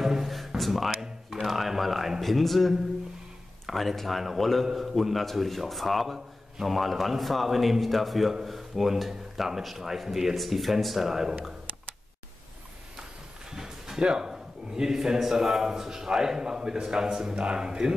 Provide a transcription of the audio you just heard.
Zum einen hier einmal ein Pinsel, eine kleine Rolle und natürlich auch Farbe. Normale Wandfarbe nehme ich dafür und damit streichen wir jetzt die Fensterlaibung. Ja, um hier die Fensterlaibung zu streichen, machen wir das Ganze mit einem Pinsel.